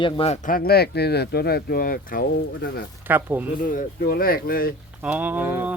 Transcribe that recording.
ลี้ยงมาครั้งแรกเลยนะตัวนั้นตัวเขานั่นน่ะ ครับผม ตัวนั้นน่ะตัวแรกเลย อ๋อ